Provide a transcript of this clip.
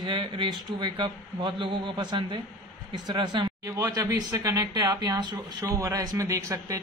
है raise to wake up, बहुत लोगों को पसंद है। इस तरह से हम ये वॉच अभी इससे कनेक्ट है, आप यहाँ शो हो रहा है, इसमें देख सकते हैं।